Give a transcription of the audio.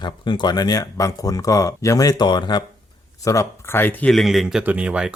ครับซึ่งก่อนหน้านี้บางคนก็ยังไม่ได้ต่อนะครับ สำหรับใครที่เล็งๆเจ้าตัวนี้ไว้